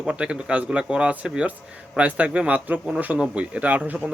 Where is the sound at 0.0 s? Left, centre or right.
Centre.